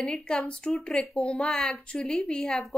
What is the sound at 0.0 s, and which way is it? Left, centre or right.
A woman's voice, centre.